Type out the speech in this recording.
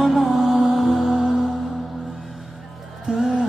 默的。